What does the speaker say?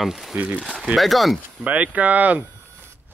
Bacon! Bacon!